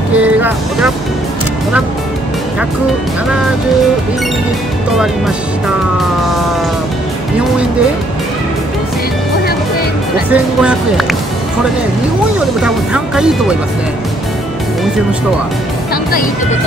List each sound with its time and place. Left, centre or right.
0.2 s speech: centre
4.9 s speech: centre
10.3 s speech: centre
12.6 s speech: centre
15.9 s speech: left